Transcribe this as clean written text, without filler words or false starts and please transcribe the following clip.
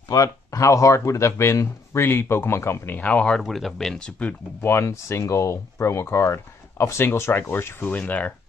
But how hard would it have been, really, Pokemon Company, how hard would it have been to put one single promo card of Single Strike Urshifu in there?